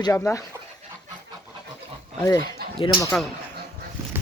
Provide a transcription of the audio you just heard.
Yapacağım da. Hadi gelin bakalım.